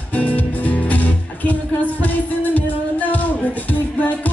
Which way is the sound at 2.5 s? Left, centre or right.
Left.